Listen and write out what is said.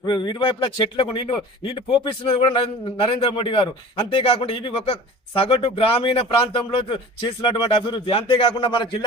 ఇరువైపులా చెట్లకు నీళ్లు పోపిస్తున్నది కూడా నరేంద్ర మోడీ గారు. అంతేకాకుండా ఇవి ఒక సగటు గ్రామీణ ప్రాంతంలో చేసినటువంటి అభివృద్ధి. అంతేకాకుండా మన జిల్లా.